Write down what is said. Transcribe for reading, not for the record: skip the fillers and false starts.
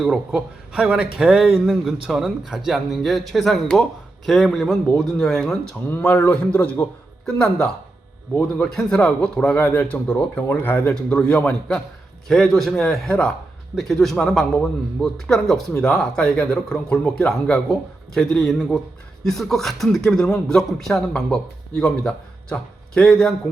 그렇고 하여간에 개 있는 근처는 가지 않는 게 최상이고, 개에 물리면 모든 여행은 정말로 힘들어지고 끝난다. 모든 걸 캔슬하고 돌아가야 될 정도로, 병원을 가야 될 정도로 위험하니까 개 조심해 해라. 근데 개 조심하는 방법은 뭐 특별한 게 없습니다. 아까 얘기한 대로 그런 골목길 안 가고 개들이 있는 곳 있을 것 같은 느낌이 들면 무조건 피하는 방법 이겁니다. 자, 개에 대한